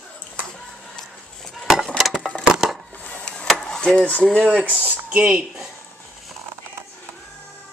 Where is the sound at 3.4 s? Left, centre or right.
Centre.